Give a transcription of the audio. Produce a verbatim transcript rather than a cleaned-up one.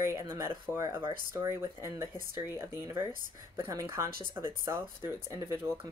And the metaphor of our story within the history of the universe, becoming conscious of itself through its individual.